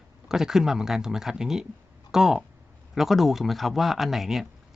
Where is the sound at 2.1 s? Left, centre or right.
Centre.